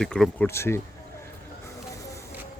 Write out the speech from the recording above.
অতিক্রম করছি।